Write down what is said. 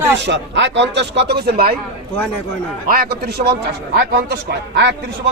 3000, আয় 50, কত কইছেন ভাই? আয় 3150, আয় 50 কয়, আয় 3100।